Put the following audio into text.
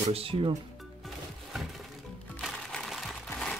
Россию.